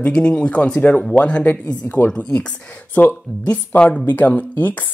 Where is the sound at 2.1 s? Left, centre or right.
Centre.